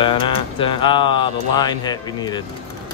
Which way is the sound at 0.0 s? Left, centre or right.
Centre.